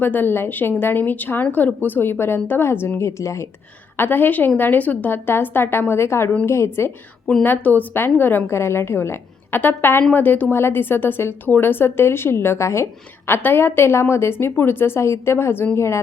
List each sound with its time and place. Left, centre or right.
0.0 s a woman's voice: left
3.0 s a woman's voice: left
3.9 s a woman's voice: left
7.4 s a woman's voice: left
8.4 s a woman's voice: left